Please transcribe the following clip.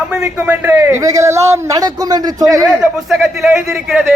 சம்பவிக்கும் என்று இவைகளெல்லாம் நடக்கும் என்று சொல்லி வேத புஸ்தகத்தில் எழுதியிருக்கிறது.